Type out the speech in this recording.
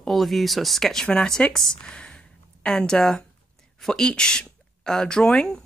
All of you sort of sketch fanatics. And for each drawing,